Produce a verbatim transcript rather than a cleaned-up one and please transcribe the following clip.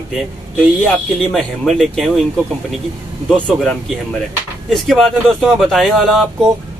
हैं। तो ये आपके लिए मैं हैमर लेके आया हूँ, इनको कंपनी की दो सौ ग्राम की हैमर है। इसके बाद में दोस्तों मैं बताने वाला हूँ आपको।